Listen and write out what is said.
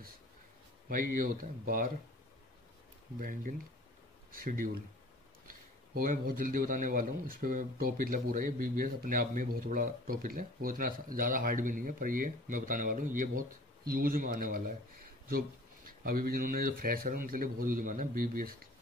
भाई ये होता है बार बेंडिंग शेड्यूल। वो मैं बहुत जल्दी बताने वाला हूँ, इस पर टॉपिक है पूरा। ये BBS अपने आप में बहुत बड़ा टॉपिक है, वो इतना ज़्यादा हार्ड भी नहीं है, पर ये मैं बताने वाला हूँ, ये बहुत यूज में आने वाला है। जो अभी भी जिन्होंने जो फ्रेशर है उनके लिए बहुत यूज में आना है BBS।